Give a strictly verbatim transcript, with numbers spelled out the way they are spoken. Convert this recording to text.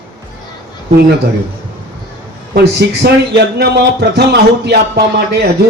પૂર્ણ કર્યો, પણ શિક્ષણ યજ્ઞમાં પ્રથમ આહુતિ આપવા માટે હજુ.